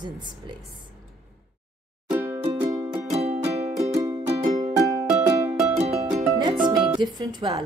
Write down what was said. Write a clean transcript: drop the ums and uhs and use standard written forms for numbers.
Place. Let's make different values.